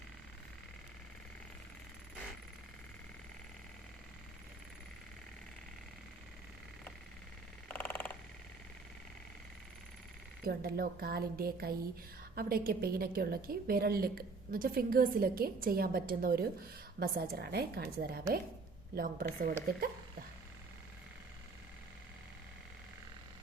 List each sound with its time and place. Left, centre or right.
7.7 s frog: centre
10.4 s a woman's voice: right